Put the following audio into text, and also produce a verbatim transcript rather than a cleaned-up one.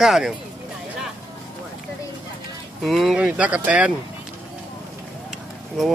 ข้าเนี่ย อืมก็มีตั๊กแตน